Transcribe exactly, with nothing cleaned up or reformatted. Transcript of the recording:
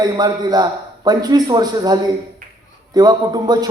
इमारतीला पंचवीस वर्ष झाली तेव्हा कुटुंब.